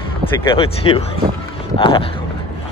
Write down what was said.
To go to.